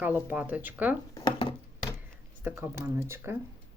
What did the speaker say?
Лопаточка. Ось така баночка.